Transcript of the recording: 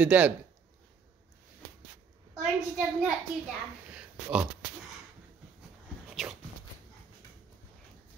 Dab. Orange does not do dab. Oh.